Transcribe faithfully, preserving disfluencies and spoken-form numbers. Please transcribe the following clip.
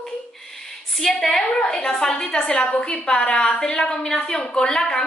siete euros. La faldita se la cogí para hacerle la combinación con la camisa.